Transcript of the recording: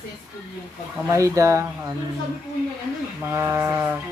Ma'am Aida, an mga